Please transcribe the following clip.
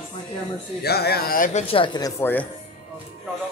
My camera, see. Yeah, I've been checking it for you.